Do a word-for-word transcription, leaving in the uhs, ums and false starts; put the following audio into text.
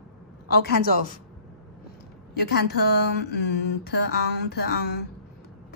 All kinds of. You can turn, um, turn on, turn on.